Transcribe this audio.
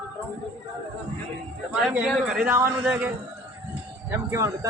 તમારે કે એમને ઘરે જવાનું છે કે એમ કહેવાનું.